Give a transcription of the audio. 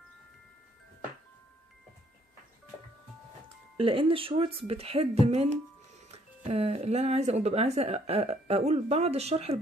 لأن ال shorts بتحد من اللي أنا عايزه أقول، ببقى عايزه أقول بعض الشرح.